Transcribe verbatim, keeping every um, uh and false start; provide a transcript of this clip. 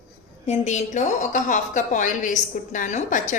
నేను దీంట్లో ఒక half cup oil వేసుకుంటున్నాను. పచ్చడి.